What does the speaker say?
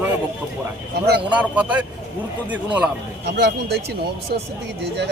বক্তব্য রাখে। আমরা ওনার কথায় গুরুত্ব দিয়ে কোনো লাভ নেই। আমরা এখন দেখছি নওশাদ সিদ্দিকী যে জায়গায়।